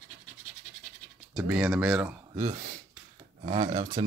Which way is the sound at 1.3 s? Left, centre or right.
Centre.